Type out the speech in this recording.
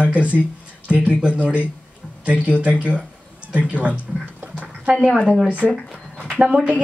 ಸಹಕರಿಸಿ ಥಿಯೇಟ್ರಿಗೆ ಬಂದು ನೋಡಿ. Thank you, thank you, thank you all. ಧನ್ಯವಾದಗಳು ಸರ್. ನಮ್ಮೊಟ್ಟಿಗೆ.